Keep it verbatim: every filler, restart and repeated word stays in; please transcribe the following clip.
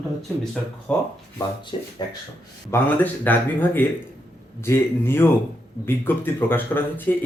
হচ্ছে মিস্টার খ বা হচ্ছে একশো। বাংলাদেশ ডাক বিভাগের যে নিয়োগ বিজ্ঞপ্তি প্রকাশ করা হয়েছে।